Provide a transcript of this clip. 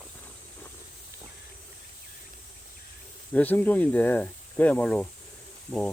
외성종인데 그야말로 뭐.